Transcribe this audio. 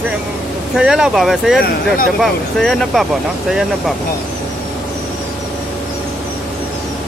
10ရက်လောက်ပါပဲ10ရက်တစ်ပတ်10ရက်နှစ်ပတ်ပေါ့နော်10ရက်နှစ်ပတ်ပေါ့။